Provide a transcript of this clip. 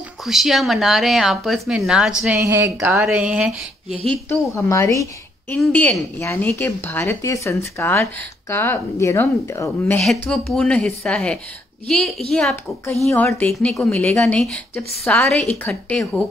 खुशियाँ मना रहे हैं, आपस में नाच रहे हैं, गा रहे हैं। यही तो हमारी इंडियन यानी कि भारतीय संस्कार का महत्वपूर्ण हिस्सा है। ये आपको कहीं और देखने को मिलेगा नहीं, जब सारे इकट्ठे हो।